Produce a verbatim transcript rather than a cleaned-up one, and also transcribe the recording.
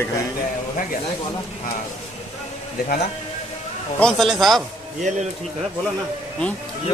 देख रहे हैं। वो है क्या? हाँ दिखाना। कौन सा लें साहब? ये ले लो, ठीक है, बोला ना। हम्म?